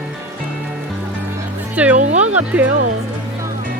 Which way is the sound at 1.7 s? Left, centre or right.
Right.